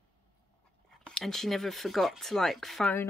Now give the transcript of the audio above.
And she never forgot to like phone.